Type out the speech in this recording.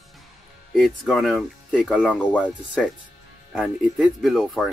it's gonna take a longer while to set, and it is below